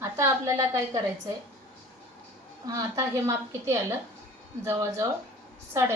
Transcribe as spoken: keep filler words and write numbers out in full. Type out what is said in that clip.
आता आपल्याला काय करायचं आहे, आता हे माप किती आलं, जवळजवळ साडे.